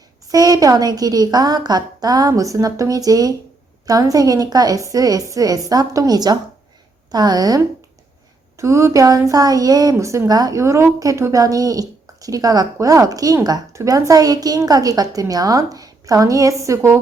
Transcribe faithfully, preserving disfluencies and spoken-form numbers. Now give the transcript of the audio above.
세 변의 길이가 같다. 무슨 합동이지? 변 세 개니까 S, S, S 합동이죠. 다음 두 변 사이에 무슨 각? 요렇게 두 변이 길이가 같고요. 끼인각. 두 변 사이에 끼인각이 같으면 변이 S고.